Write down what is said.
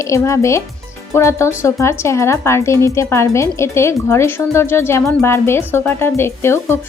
এভাবে পুরাতন সোফার চেহারা পাল্টে নিতে পারবেন। এতে ঘরের সৌন্দর্য যেমন বাড়বে, সোফাটা দেখতেও খুব